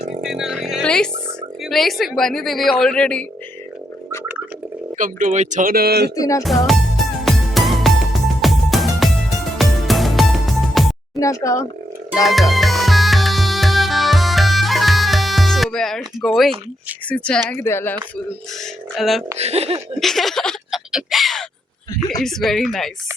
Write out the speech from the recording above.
ಪ್ಲೇಸಿಗೆ ಬಂದಿದ್ದೀವಿ already. Come to my channel. ನಿತಿನಕ್ಕ, ನಾಗ. So we are going. So ಚೆನ್ನಾಗಿದೆ ಅಲ್ಲ ಫುಲ್ ಅಲ್ಲ? It's very nice.